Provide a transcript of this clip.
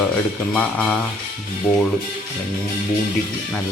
എടുക്കുന്ന ആ ബോൾ അല്ലെങ്കിൽ ബൂണ്ടിക്ക് നല്ല.